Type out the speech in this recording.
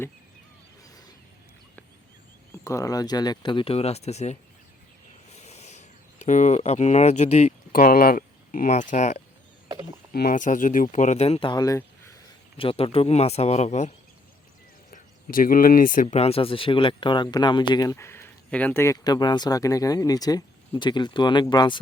করলার জালি একটা দুটো করে আসতেছে। তো আপনারা যদি করলার মাচা মাচা যদি উপরে দেন তাহলে যতটুকু মাচা বরাবর যেগুলো নিচের ব্রাঞ্চ আছে সেগুলো একটাও রাখবেন না। আমি যেখানে এখান থেকে একটা ব্রাঞ্চ রাখি না, এখানে নিচে যেগুলো অনেক ব্রাঞ্চ।